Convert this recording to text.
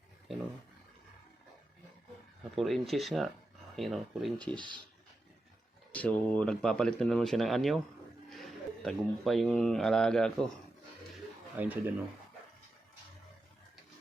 Yan o. 4 inches nga. Ayan o, 4 inches. So, nagpapalit na naman siya ng anyo. Tagumpay yung alaga ko. Ayun siya dyan o.